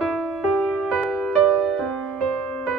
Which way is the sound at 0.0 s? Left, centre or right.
Centre.